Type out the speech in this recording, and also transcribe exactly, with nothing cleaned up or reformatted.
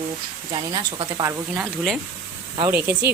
জানি না শোকাতে পারবো কি না ধুলে, তাও রেখেছি।